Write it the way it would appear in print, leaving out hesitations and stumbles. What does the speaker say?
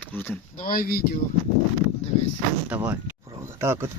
Крутим. Давай відео. Дивись. Давай. Так, от.